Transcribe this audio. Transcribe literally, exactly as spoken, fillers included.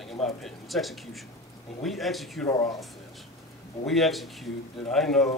In my opinion, it's execution. When we execute our offense, when we execute, then I know.